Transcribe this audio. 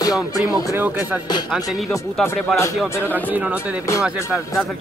Primo, creo que han tenido puta preparación, pero tranquilo, no te deprimas, estás.